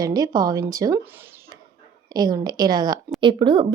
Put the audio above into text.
అండి, పావించు. ఇగోండి ఇలాగా. ఇప్పుడు.